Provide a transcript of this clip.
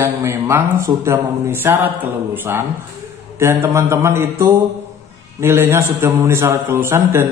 Yang memang sudah memenuhi syarat kelulusan dan teman-teman itu nilainya sudah memenuhi syarat kelulusan dan